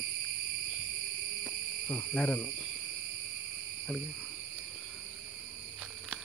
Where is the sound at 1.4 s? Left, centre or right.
Centre.